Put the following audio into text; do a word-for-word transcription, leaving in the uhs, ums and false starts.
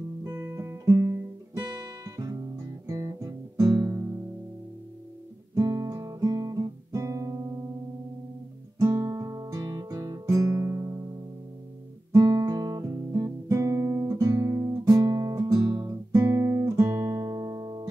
(no speech)